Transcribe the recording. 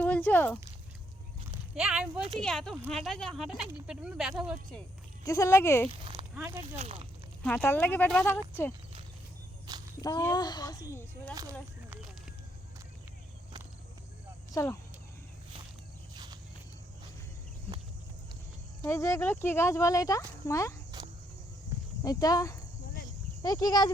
বলছো? আমি বলছি কি এত হাঁটা যা হাঁটা নাকি পেটের মধ্যে ব্যথা করছে। কিসের লাগে? হাঁটার জন্য। হাঁটার লাগে পেট ব্যথা করছে? বসিনি, সোজা চলে আসছি। চলো। এই যে এগুলো কি গাছ বলে এটা মায়া? এটা এই কি গাছ?